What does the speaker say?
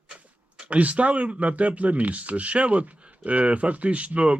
І ставимо на тепле місце. Ще от, фактично.